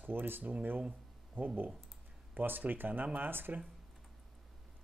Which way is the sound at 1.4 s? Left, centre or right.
Right.